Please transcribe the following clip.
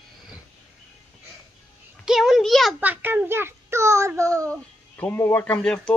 Que un día va a cambiar todo. ¿Cómo va a cambiar todo?